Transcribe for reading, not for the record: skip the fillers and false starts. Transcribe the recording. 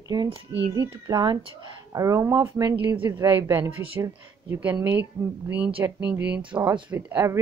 Easy to plant. Aroma of mint leaves is very beneficial. You can make green chutney, green sauce with every.